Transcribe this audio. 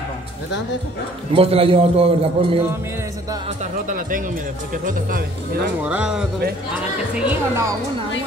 Vos te la has llevado todo, ¿verdad? Pues, Miguel. No, mire, esa está hasta rota la tengo, mire, porque rota está, ve. Una morada. ¿Ve? Ah, te seguimos, andaba una.